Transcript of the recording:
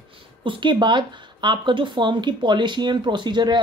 उसके बाद आपका जो फर्म की policy and procedure है।